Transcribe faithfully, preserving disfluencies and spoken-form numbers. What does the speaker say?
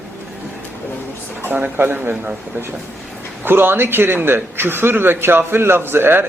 Bir tane kalem verin arkadaşlar. Kur'an-ı Kerim'de küfür ve kafir lafzı eğer